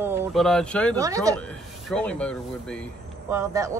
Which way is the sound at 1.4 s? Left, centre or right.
Centre.